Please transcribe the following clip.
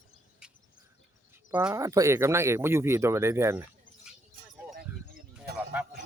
ป๊าด พระเอกกับนางเอกมาอยู่พี้ตัวบัดนี้แทน